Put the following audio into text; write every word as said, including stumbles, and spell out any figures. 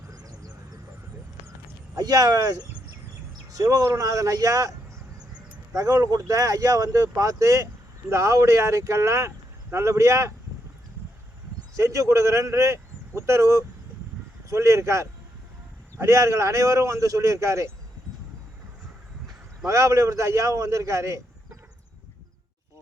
ஐயா சிவகுருநாதன் ஐயா தகவல் கொடுத்த ஐயா வந்து பார்த்து இந்த ஆவுடையாருக்கெல்லாம் நல்லபடியாக செஞ்சு கொடுக்குறேன்று உத்தரவு சொல்லியிருக்கார். அடியார்கள் அனைவரும் வந்து சொல்லியிருக்காரு. மகாபலிபுரத்து ஐயாவும் வந்திருக்காரு.